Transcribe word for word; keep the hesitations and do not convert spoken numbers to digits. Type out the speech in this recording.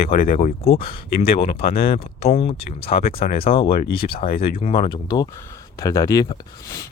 거래되고 있고, 임대 번호판은 보통 지금 사백 선에서 월 이십사에서 육만 원 정도 달달이.